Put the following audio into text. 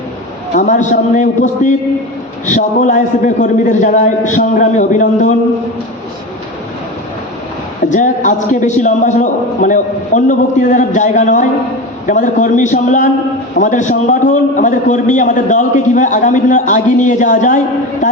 আমার সামনে উপস্থিত সকল আইএসএফের কর্মীদের জানাই সংগ্রামী অভিনন্দন। যে আজকে বেশি লম্বা মানে অন্য বক্তৃতার জায়গা নয়, আমাদের কর্মী সম্মেলন, আমাদের সংগঠন, আমাদের কর্মী, আমাদের দলকে কীভাবে আগামী দিনে এগিয়ে নিয়ে যাওয়া যায়। তাই।